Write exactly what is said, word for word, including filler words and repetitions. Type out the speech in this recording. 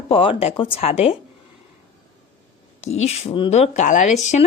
পর দেখো ছাদে কি সুন্দর কালার এসছে না।